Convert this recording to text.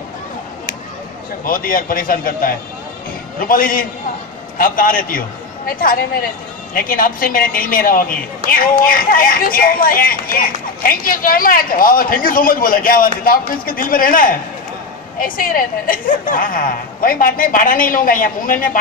बहुत ही यार परेशान करता है। रूपाली जी, आप कहाँ रहती हो? मैं थाने में रहती हूँ। लेकिन अब से मेरे दिल में रहोगी। Thank you so much. Thank you so much. वाह, thank you so much बोला, क्या बात है। तो आपको इसके दिल में रहना है? ऐसे ही रहना है। हाँ हाँ, कोई बात नहीं, भाड़ा नहीं लूंगा यहाँ मुंबई में।